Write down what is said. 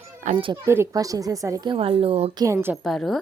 అని చెప్పి రిక్వెస్ట్ చేసేసరికి వాళ్ళు ఓకే అని చెప్పారు.